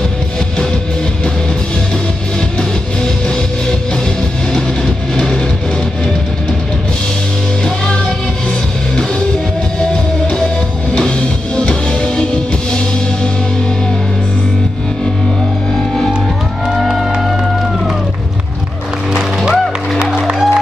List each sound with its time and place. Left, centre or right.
5.1 s vehicle: centre
10.9 s music: centre
16.6 s music: centre
19.1 s music: centre
19.6 s music: centre
20.1 s music: centre